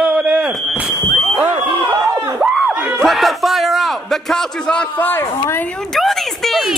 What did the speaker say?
Going in. Oh. Put the fire out! The couch is on fire! Why do you do these things?